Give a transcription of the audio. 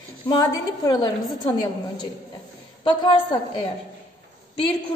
Madeni paralarımızı tanıyalım öncelikle. Bakarsak eğer bir